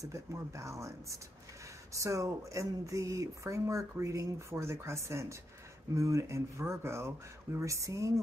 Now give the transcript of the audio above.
A bit more balanced. So in the framework reading for the crescent moon in Virgo, we were seeing